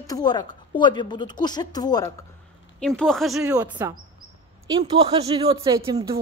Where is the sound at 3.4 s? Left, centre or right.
Centre.